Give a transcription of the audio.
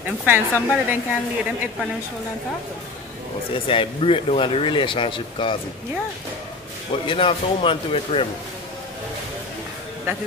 Them find somebody then can lay them head on them shoulder and talk to. Oh, so you say I break down and the relationship cause it. Yeah. But you know, for woman to a crime. That is.